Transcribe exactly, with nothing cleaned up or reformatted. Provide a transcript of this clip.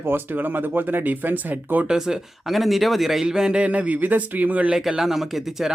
പോസ്റ്റുകളും അതുപോലെ തന്നെ defence head quarters, അങ്ങനെ നിരവധി റെയിൽവേന്റെ തന്നെ വിവിധ സ്ട്രീമുകളിലേക്കെല്ലാം നമുക്ക് എത്തിച്ചേരാം.